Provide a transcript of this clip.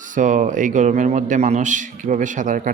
So এই গরমের মধ্যে মানুষ কিভাবে সাঁতার।